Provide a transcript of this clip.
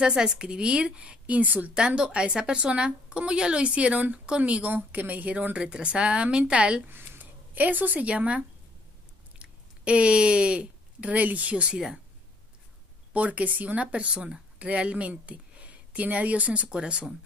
A escribir insultando a esa persona, como ya lo hicieron conmigo, que me dijeron retrasada mental. Eso se llama religiosidad. Porque si una persona realmente tiene a Dios en su corazón,